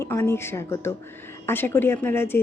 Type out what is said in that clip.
অনেক স্বাগত। আশা করি আপনারা যে